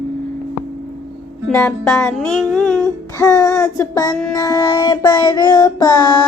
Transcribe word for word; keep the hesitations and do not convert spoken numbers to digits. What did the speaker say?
ณ ป่านนี้เธอจะเป็นอะไรไปหรือเปล่า